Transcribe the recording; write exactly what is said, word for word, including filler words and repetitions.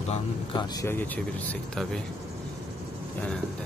Buradan karşıya geçebilirsek tabi. Genelde.